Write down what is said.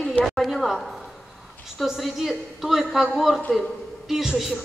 Я поняла, что среди той когорты пишущих.